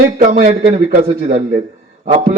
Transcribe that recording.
अनेक कामं या ठिकाणी विकासाची झालेली आहेत. आपलं.